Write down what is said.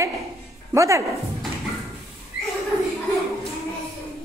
बोतल।